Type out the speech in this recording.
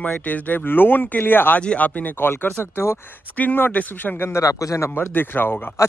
Test drive, loan के लिए आज ही आप इन्हें कॉल कर सकते हो। स्क्रीन में और डिस्क्रिप्शन के अंदर आपको जो नंबर दिख रहा होगा।